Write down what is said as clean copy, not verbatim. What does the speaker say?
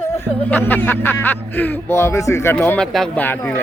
บ่ไปซื้อขนมมาตักบาตรนี่แหละ